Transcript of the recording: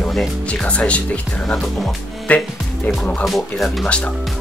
をね、自家採取できたらなと思って、この株を選びました。